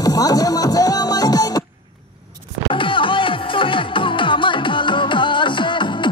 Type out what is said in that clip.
মাঝে মাঝে আমায় মনে হয় একটু একটু আমায় ভালোবাসে।